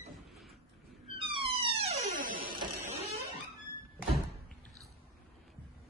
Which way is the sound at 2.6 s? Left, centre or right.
Centre.